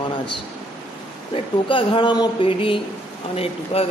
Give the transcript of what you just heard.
છે. એટલે ટૂંકા ગાળામાં પેઢી અને ટૂંકા.